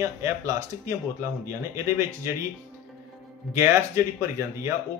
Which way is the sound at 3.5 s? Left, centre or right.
Right.